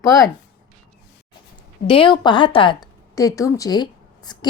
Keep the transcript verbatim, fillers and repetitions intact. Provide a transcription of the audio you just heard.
पण देव पाहतात ते तुमचे.